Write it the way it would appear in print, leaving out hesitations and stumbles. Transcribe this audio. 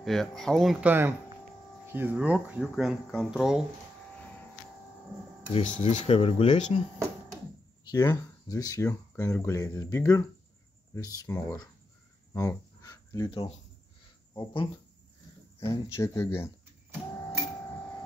How long time his work you can control this. This have regulation here. This you can regulate. This bigger, this smaller. Now little open and check again.